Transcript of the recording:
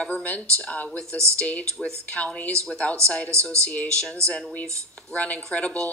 Government, with the state, with counties, with outside associations, and we've run incredible